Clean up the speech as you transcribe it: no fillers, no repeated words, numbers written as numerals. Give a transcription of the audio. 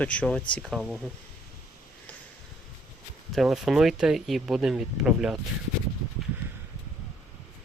Чого цікавого. Телефонуйте, і будемо відправляти.